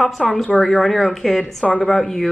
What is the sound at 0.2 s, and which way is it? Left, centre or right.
A woman's voice, centre.